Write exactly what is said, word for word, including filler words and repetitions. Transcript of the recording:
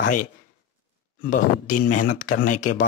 है। बहुत दिन मेहनत करने के बाद।